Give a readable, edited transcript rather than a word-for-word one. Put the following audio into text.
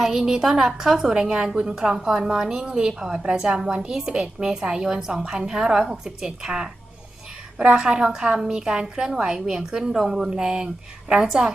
ยินดีต้อนรับเข้าสู่รายงานบุญครองพร Morning Report ประจำวันที่ 11 เมษายน 2567 ค่ะ ราคาทองคำมีการเคลื่อนไหวเหวี่ยงขึ้นลงรุนแรง หลังจาก